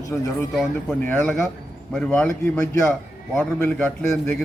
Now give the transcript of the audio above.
జరుగుతూ ఉంది కొన్ని ఏళ్లగా. మరి వాళ్ళకి ఈ మధ్య వాటర్ బిల్ కట్టలేదని దగ్గర.